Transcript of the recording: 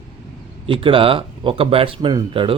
ఇక్కడ ఒక బ్యాట్స్మెన్ ఉంటాడు.